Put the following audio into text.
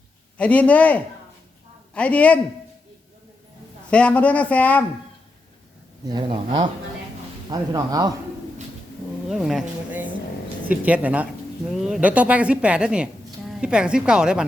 ไอดินเอ้ย ไอดิน แซมมาด้วยนะแซม นี่ครับพี่น้องเอา เอาพี่น้องเอา เอ้ยมึงไง17เนี่ยนะเดี๋ยวต่อไปก็18ได้นี่18กับ19ได้บัด